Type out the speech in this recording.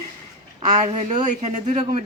আর হলো এখানে দুই রকমের।